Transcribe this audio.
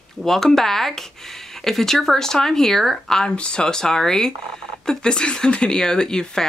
Welcome back. If it's your first time here, I'm so sorry that this is the video that you found.